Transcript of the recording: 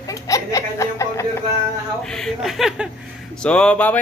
Kanya-kanya yung founder na hawak ng pera. So, bye-bye.